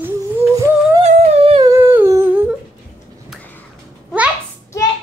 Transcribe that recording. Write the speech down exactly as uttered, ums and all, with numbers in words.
Let's get